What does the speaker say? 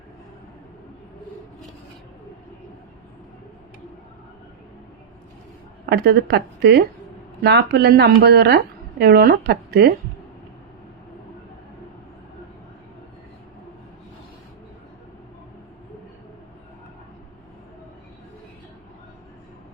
அடுத்தது 10. 40லேருந்து 50 வரை எவ்வளோன்னா 10.